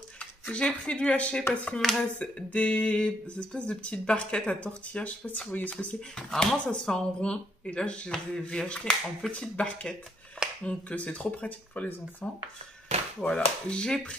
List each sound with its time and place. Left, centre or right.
0.5 s speech: centre
1.8 s speech: centre
2.3 s speech: left
5.9 s speech: centre
13.3 s speech: centre